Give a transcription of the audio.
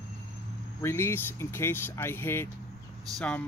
Release in case I hit some